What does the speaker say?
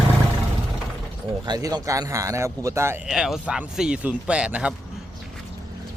โอ้ใครที่ต้องการหานะครับคูโบต้า L 3408นะครับ